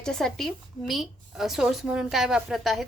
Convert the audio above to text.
याच्यासाठी मी सोर्स म्हणून काय वापरत आहे?